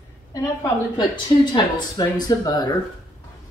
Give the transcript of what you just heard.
And I probably put 2 tablespoons of butter.